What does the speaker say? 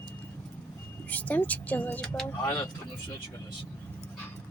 Üste mi çıkacağız acaba? Aynen, tırın üstüne çıkacağız.